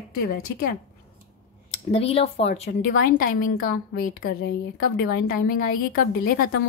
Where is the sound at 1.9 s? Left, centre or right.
Left.